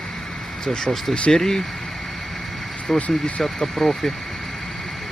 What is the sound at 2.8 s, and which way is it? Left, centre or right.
Speech, centre.